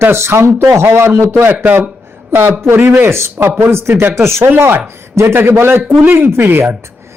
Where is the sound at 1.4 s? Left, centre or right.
Right.